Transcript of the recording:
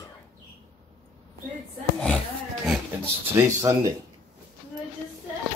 It's Sunday. It's today's Sunday. I just said.